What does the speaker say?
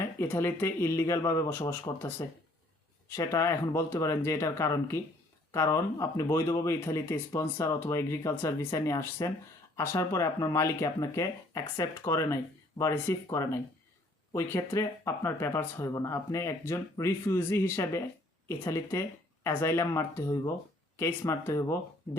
ইতালিতে ইললিগালভাবে বসবাস করতেছে। সেটা এখন বলতে পারেন যে এটার কারণ কি? কারণ আপনি বৈধভাবে ইতালিতে স্পন্সর অথবা এগ্রিকালচার ভিসা নিয়ে আসছেন, আসার পরে আপনার মালিক আপনাকে অ্যাকসেপ্ট করে নাই বা রিসিভ করে নাই, ওই ক্ষেত্রে আপনার পেপারস হইব না। আপনি একজন রিফিউজি হিসাবে ইতালিতে অ্যাজাইলাম মারতে হইব, কেস মারতে হইব।